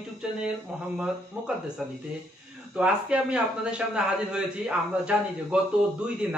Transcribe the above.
YouTube channel Mohammad Mokaddes আলীতে। তো আজকে আমি আপনাদের সামনে হাজির হয়েছি। আমরা জানি যে গত 2 দিন